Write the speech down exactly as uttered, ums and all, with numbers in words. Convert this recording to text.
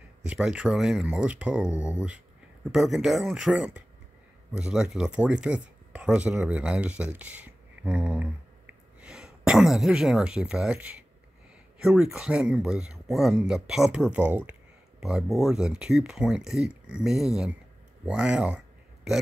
Despite trailing in most polls, Republican Donald Trump was elected the forty-fifth President of the United States. Hmm. And here's an interesting fact. Hillary Clinton was won the popular vote by more than two point eight million. Wow. That